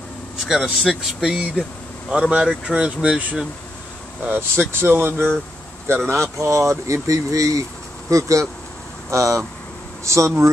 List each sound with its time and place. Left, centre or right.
0.5 s speech: centre
4.3 s speech: right